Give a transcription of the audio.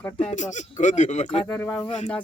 કરતા તો ખાતર વાળું અંદાજ.